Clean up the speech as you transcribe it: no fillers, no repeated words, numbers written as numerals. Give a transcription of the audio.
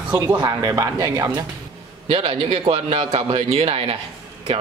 Không có hàng để bán nha anh em nhé. Nhất là những cái con cặp hình như thế này này, kiểu.